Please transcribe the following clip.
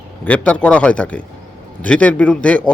গ্রেপ্তার করা হয় তাকে। ধৃতের বিরুদ্ধে।